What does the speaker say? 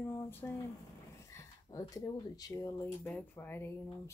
You know what I'm saying? Today was a chill, laid back Friday, you know what I'm